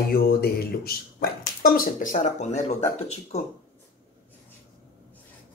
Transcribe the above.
De luz. Bueno, vamos a empezar a poner los datos, chicos.